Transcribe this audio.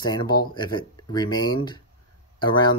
Sustainable if it remained around.